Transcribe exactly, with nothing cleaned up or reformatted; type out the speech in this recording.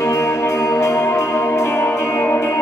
(no speech)